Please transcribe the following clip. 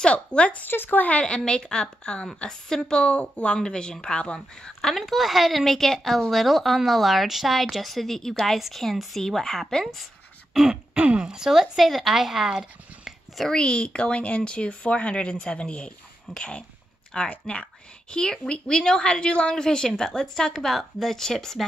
So let's just go ahead and make up a simple long division problem. I'm going to go ahead and make it a little on the large side just so that you guys can see what happens. So let's say that I had 3 going into 478, okay? All right, now here we know how to do long division, but let's talk about the CHIPS